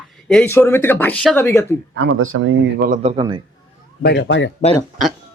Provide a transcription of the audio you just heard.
এই শোরুমের থেকে ভাইসা যাবি গা তুই। আমাদের সামনে ইংলিশ বলার দরকার নেই। বাইরে বাইরে বাইরে।